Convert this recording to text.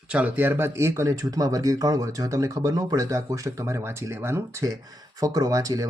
ચાલો, ત્યારબાદ એક અને જૂથમાં વર્ગીકરણ. જો તમને ખબર ન પડે તો આ કોષ્ટક તમારે વાંચી લેવાનું છે, ફકરો વાંચી લેવાનો.